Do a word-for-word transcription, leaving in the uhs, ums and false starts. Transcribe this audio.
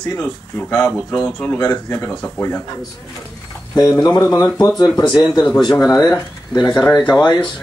Vecinos, Churjá, Butrón, son lugares que siempre nos apoyan. Eh, mi nombre es Manuel Potts, soy el presidente de la Exposición Ganadera de la Carrera de Caballos.